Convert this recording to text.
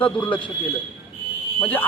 दुर्लक्ष केलं. म्हणजे.